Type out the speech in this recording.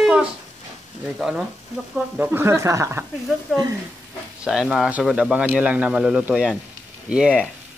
Hindi ka ano? Dokot. Dokot. Gutom. So ayan mga kasugod, abangan nyo lang na maluluto yan. Yeah!